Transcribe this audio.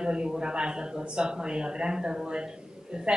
Jóra vázlatolt, szakmailag rendben volt.